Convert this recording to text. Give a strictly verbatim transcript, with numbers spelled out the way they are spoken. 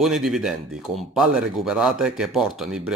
Buoni dividendi con palle recuperate che portano i